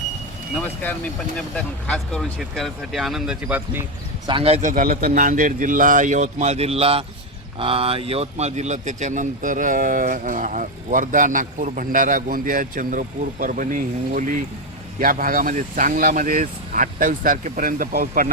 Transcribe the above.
नमस्कार, मी पंजाब डख. खास करून शेतकऱ्यांसाठी आनंदाची बातमी सांगायचं झालं तर नांदेड जिल्हा, यवतमाळ जिल्हा, त्याच्यानंतर वर्धा, नागपूर, भंडारा, गोंदिया, चंद्रपूर, परभणी, हिंगोली या भागामध्ये चांगलामध्ये 28 तारखेपर्यंत पाऊस पडणार.